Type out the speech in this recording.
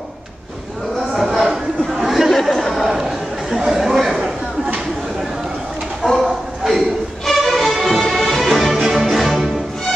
No están saltando. De nuevo. Ok.